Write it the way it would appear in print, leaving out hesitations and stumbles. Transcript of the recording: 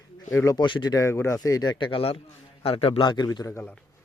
এগুলো 65 টাকা করে আছে। এটা একটা কালার, আর একটা ব্ল্যাকের ভিতরে কালার।